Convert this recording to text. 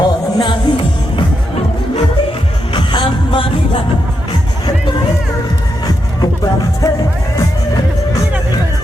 나비 한 마리가 꽃밭에.